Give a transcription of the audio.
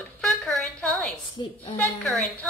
For current time. Sleep. Set current time.